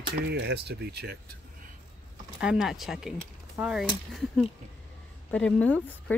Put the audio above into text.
It has to be checked. I'm not checking. Sorry. But it moves pretty.